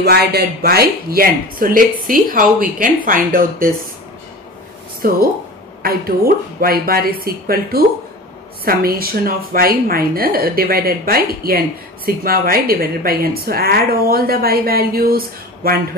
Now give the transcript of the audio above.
Divided by n. So let's see how we can find out this. So I told y bar is equal to summation of y minus divided by n, sigma y divided by n. So add all the y values, 120.